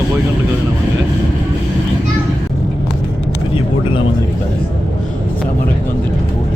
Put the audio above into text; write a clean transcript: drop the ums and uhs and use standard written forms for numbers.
போய்கொண்டிருக்கிறது. நம்ம பெரிய போட்டெல்லாம் வந்து நிற்காது. சமருக்கு வந்துட்டு போட்டு.